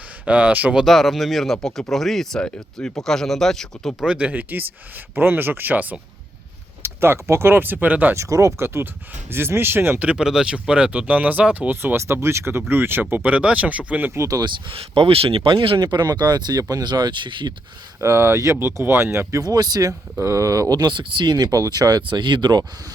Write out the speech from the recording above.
Що вода равномірно поки прогріється і покаже на датчику, то пройде якийсь проміжок часу. Так, по коробці передач. Коробка тут зі зміщенням, три передачі вперед, одна назад. Ось у вас табличка дублююча по передачам, щоб ви не плутались. Повишені, поніжені перемикаються, є понижаючий хід, є блокування півосі, односекційний, виходить, гідро.